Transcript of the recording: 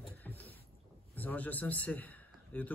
Založil jsem si YouTube.